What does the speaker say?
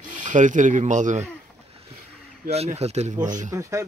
Kaliteli bir malzeme. Yani Çok kaliteli bir malzeme. Her